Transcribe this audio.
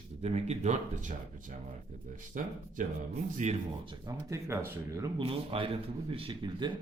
Demek ki 4 ile çarpacağım arkadaşlar. Cevabımız 20 olacak. Ama tekrar söylüyorum, bunu ayrıntılı bir şekilde